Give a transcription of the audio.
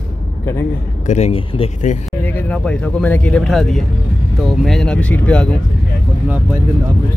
करेंगे। करेंगे, देखते हैं। ये कि जनाब भाई साहब को मैंने अकेले बिठा दिए, तो मैं जनाब सीट पे आ गया हूँ और जनाब बाहर के आप।